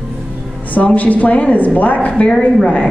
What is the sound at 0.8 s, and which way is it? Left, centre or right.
Speech, left.